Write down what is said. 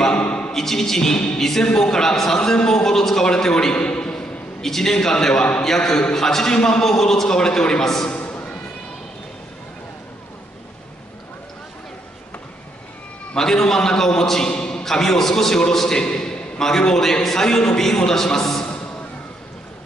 は1日に2000本から3000本ほど使われており、1年間では約80万本ほど使われております。曲げの真ん中を持ち、紙を少し下ろして曲げ棒で左右の瓶を出します。